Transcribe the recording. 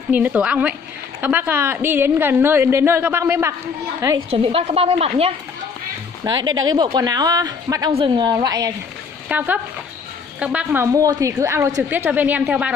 Nhìn thấy tổ ong ấy. Các bác đi đến gần nơi, đến nơi các bác mới mặc. Đấy, chuẩn bị bắt các bác mới mặc nhé. Đấy, đây là cái bộ quần áo bắt ong rừng loại cao cấp. Các bác mà mua thì cứ alo trực tiếp cho bên em theo ba.